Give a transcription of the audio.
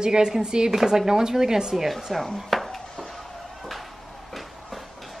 As you guys can see, because like no one's really gonna see it, so.